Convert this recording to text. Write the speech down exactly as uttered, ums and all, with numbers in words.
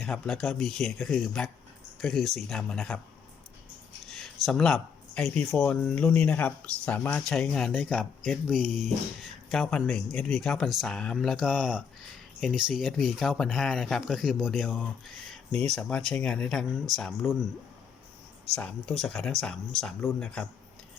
นะครับ แล้วก็ BK ก็คือ Black ก็คือสีดำนะครับ สำหรับ IP Phone รุ่นนี้นะครับ สามารถใช้งานได้กับ SV เก้าพันหนึ่ง SV เก้าพันสาม แล้วก็ NEC SV เก้าพันห้า นะครับ ก็คือโมเดล นี้สามารถใช้งานได้ทั้ง สาม รุ่น สาม ตู้สาขาทั้ง สาม สาม รุ่นนะครับ